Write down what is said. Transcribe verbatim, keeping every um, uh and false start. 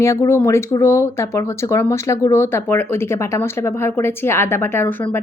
ধনিয়া গুঁড়ো, মরিচ গুঁড়ো, তারপর হচ্ছে গরম মশলা গুঁড়ো, তারপর ওইদিকে বাটা মশলা ব্যবহার করেছি, আদা বাটা, রসুন বাটা।